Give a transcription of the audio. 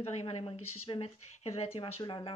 דברים, אני מרגישה שבאמת הבאתי משהו לעולם.